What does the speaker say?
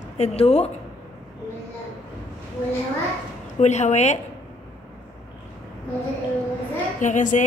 الضوء. والهواء. والهواء. والغذاء. الغذاء.